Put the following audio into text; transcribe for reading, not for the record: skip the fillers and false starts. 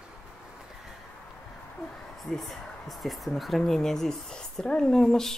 Здесь, естественно, хранение. Здесь стиральная машина.